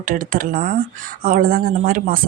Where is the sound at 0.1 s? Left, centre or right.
Right.